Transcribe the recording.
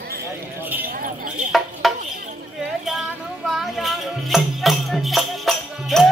வேயானும் வாயானும்.